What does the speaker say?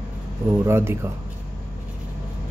और राधिका।